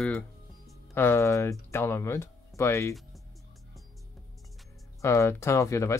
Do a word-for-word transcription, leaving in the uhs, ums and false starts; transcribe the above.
Uh, download mode by uh, turn off your device.